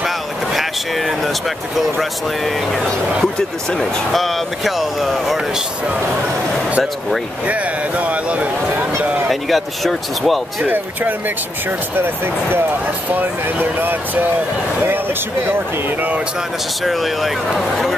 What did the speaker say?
About, like the passion and the spectacle of wrestling. And who did this image? Mikkel, the artist. That's great. Yeah, no, I love it. And you got the shirts as well, too. Yeah, we try to make some shirts that I think are fun and they're not like super dorky. You know, it's not necessarily like we